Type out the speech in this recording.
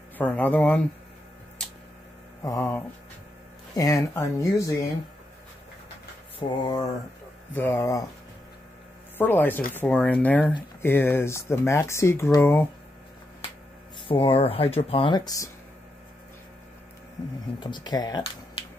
For another one. And I'm using for the fertilizer for in there is the MaxiGro for hydroponics. Here comes a cat.